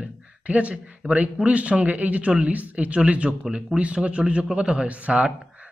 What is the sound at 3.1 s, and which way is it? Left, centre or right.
A man's voice, right.